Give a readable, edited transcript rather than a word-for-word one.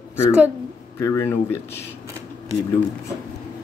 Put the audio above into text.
Scott Perunovich, des Blues.